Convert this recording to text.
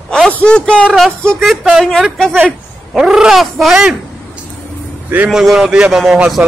Azúcar, azuquita en el café. Rafael. Sí, muy buenos días. Vamos a